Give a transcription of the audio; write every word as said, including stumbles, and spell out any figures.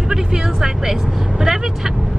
Everybody feels like this, but every time.